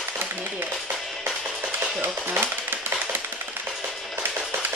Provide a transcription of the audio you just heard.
Like an idiot. Put it off now.